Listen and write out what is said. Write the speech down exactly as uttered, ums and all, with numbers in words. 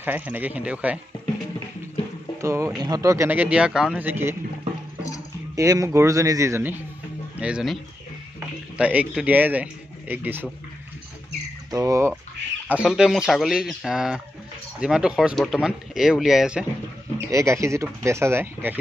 খায়, সেনেকৈ সিহঁতেও খায়। তো ইহঁতক এনেকৈ দিয়াৰ কাৰণ হৈছে কি, এই মোৰ গৰুজনী যিজনী, এইজনী, তাই এগটো দিয়াই যায়, এগ দিছোঁ। তো আচলতে মোৰ ছাগলীৰ যিমানটো খৰচ বৰ্তমান এই উলিয়াই আছে, এই গাখীৰ যিটো বেচা যায়, গাখীৰ।